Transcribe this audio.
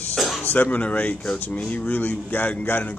7 or 8, Coach. I mean, he really got in a